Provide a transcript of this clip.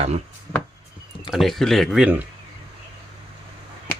อันนี้คือเลขวิน